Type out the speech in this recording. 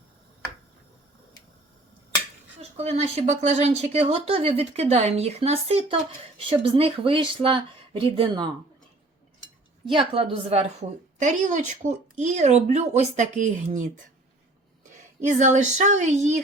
Тож, коли наші баклажанчики готові, відкидаємо їх на сито, щоб з них вийшла рідина. Я кладу зверху тарілочку і роблю ось такий гніт. І залишаю їх.